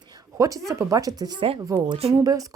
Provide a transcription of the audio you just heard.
Хочеться побачити все воочию. Тому обов'язково.